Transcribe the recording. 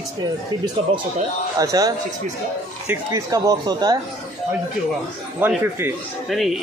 3 piece का box होता है। अच्छा, 6 पीस का। 6 पीस का बॉक्स होता है। 150 होगा। 150। नहीं।